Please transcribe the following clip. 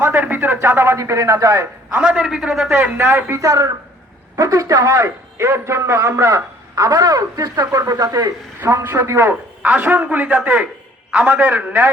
আমাদের ভিতরে চাঁদাবাজি বেড়ে না যায়, আমাদের ভিতরে যাতে ন্যায় বিচার প্রতিষ্ঠা হয়, এর জন্য আমরা আবারও চেষ্টা করব যাতে সংসদীয় আসনগুলি যাতে আমাদের ন্যায়।